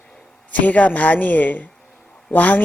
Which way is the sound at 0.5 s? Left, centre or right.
Left.